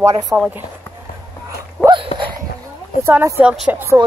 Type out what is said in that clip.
Waterfall again. It's on a field trip, so